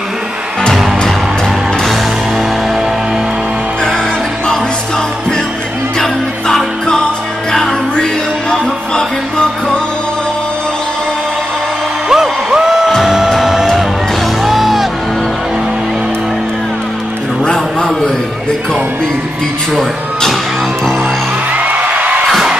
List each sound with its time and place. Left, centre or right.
5.9 s music: centre
12.1 s music: centre
17.5 s a sound: centre
21.5 s music: right